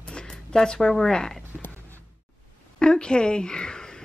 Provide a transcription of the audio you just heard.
That's where we're at. Okay.